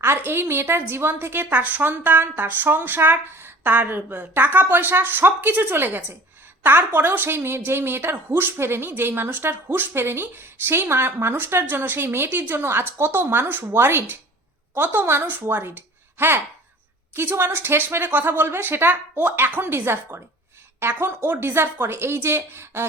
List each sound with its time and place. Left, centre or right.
0.0 s a woman's voice: right